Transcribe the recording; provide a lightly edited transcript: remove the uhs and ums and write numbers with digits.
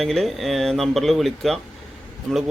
നമ്പറിൽ വിളിക്കുക. നമ്മൾ.